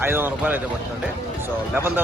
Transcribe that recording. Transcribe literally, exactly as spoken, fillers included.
ఐదు వందల రూపాయలు అయితే పడుతుంది. So eleven.